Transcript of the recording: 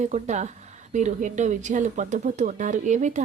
లేకుండా మీరు ఎన్నో విజయాలు పొందబోతూ ఉన్నారు. ఏవైతే